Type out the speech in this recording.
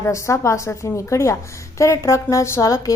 રસ્તા પાસેથી નીકળ્યા ત્યારે ટ્રકના ચાલકે